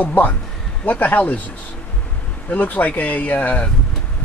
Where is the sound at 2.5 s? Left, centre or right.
Left.